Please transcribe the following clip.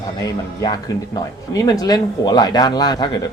ทำให้มันยากขึ้นนิดหน่อย นี่มันจะเล่นหัวไหล่ด้านล่างถ้าเกิด